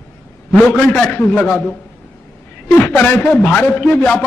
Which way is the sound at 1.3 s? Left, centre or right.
Left.